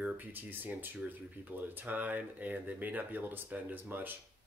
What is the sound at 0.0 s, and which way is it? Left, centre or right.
Speech, right.